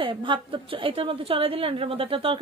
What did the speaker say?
ভাত এটার মধ্যে চড়াই দিলেন, এটার মধ্যে একটা তরকারি।